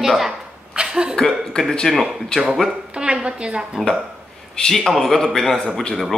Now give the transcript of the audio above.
Da. Că de ce nu? Ce a făcut? Tot mai botezat. Da. Și am rugat-o pe Irina să se apuce de vlog.